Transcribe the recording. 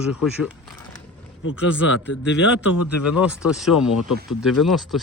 Дуже хочу показати. 9-97, тобто 90.